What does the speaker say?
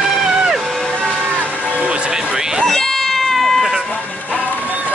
Ooh, it's a bit breezy.